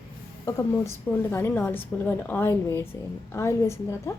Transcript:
ఒక 3 స్పూన్లు కానీ 4 స్పూన్లు కానీ ఆయిల్ వేసేయండి. ఆయిల్ వేసిన తర్వాత.